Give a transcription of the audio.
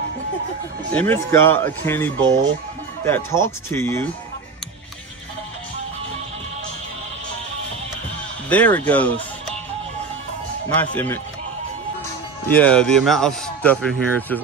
Emmett's got a candy bowl that talks to you. There it goes. Nice, Emmett. Yeah, the amount of stuff in here is just